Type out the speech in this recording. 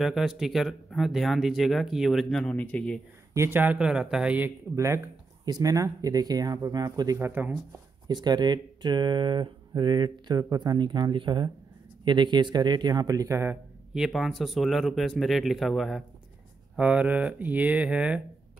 का स्टिकर हाँ, ध्यान दीजिएगा कि ये ओरिजिनल होनी चाहिए। ये चार कलर आता है, ये ब्लैक इसमें ना, ये देखिए यहाँ पर मैं आपको दिखाता हूँ इसका रेट तो पता नहीं कहाँ लिखा है। ये देखिए इसका रेट यहाँ पर लिखा है, ये 516 रुपये इसमें रेट लिखा हुआ है। और ये है।